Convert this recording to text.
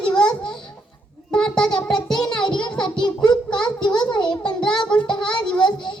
दिवस भारताच्या प्रत्येक नागरिकासाठी खूप खास दिवस आहे. 15 ऑगस्ट हा दिवस.